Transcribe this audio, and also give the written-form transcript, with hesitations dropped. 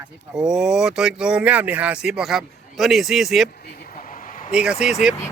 โอ้ตัวงามๆนี่50บ่ครับ ตัวนี้40นี่ก็40